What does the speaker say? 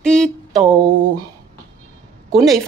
呢度管理。